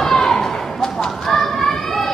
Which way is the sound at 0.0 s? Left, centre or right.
Centre.